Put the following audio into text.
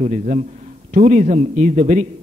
Tourism. Tourism is the very